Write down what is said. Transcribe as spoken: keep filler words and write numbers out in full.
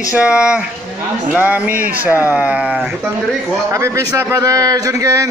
Misa, La Misa. Happy Fiesta, Father John Ken.